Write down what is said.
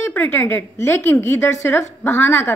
Pretended, लेकिन गीदड़ सिर्फ बहाना कर।